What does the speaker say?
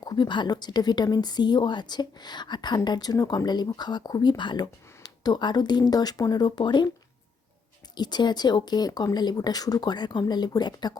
খুবই ভালো, যেটা ভিটামিন সিও আছে, আর ঠান্ডার জন্য কমলা লেবু খাওয়া খুবই ভালো। তো আরও দিন 10-15 পরে ইচ্ছে আছে ওকে কমলা লেবুটা শুরু করার। কমলা লেবুর একটা।